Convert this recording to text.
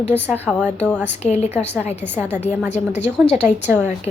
দুধের চা খাওয়া তো আজকে লিকার চা খাইতেছে আদা দিয়ে, মাঝে মধ্যে যখন যেটা ইচ্ছা হয় আর কি।